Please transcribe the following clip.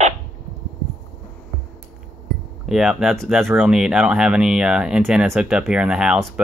Yeah, that's real neat. I don't have any antennas hooked up here in the house, but